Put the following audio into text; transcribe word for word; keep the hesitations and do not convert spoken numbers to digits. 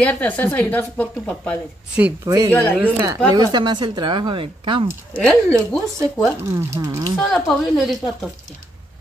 Cierta, es ayudar por tu papá. Le Sí, pues, le Sí, yo le ayudo a mi papá. gusta, Le gusta más el trabajo del campo. Él le gusta, pues. Ujú. Solo Paulino eres para tortilla.